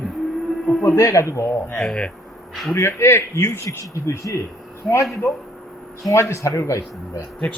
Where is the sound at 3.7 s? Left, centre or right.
Left.